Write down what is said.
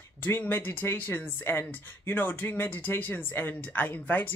Doing meditations and, you know, doing meditations and inviting.